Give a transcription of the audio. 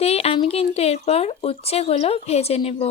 আমি কিন্তু এরপর উচ্ছেগুলো ভেজে নেব।